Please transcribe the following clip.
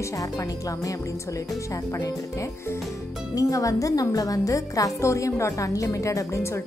Share பண்ணிக்கலாமே அப்படின்னு சொல்லிட்டு share பண்ணிகிட்ருக்கேன். நீங்கள் வந்து நம்மளை வந்து craftorium.unlimited அப்படின்னு சொல்லிட்டு.